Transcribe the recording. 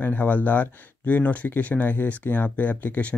And हवलदार जो ये notification आई है, इसके यहाँ पे एप्लीकेशन।